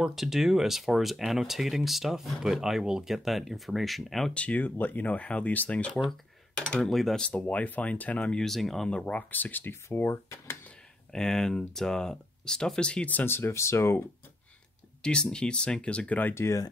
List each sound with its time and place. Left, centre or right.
0.0 s speech: centre
4.3 s speech: left
4.6 s speech: left; by 6.9 s centre
6.9 s speech: centre
7.2 s speech: left
8.3 s speech: centre
9.0 s speech: left
9.8 s speech: left
11.1 s speech: centre
13.2 s speech: left
13.5 s speech: left
15.0 s speech: centre
16.3 s speech: left